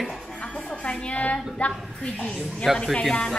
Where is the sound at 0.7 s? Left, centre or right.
Left.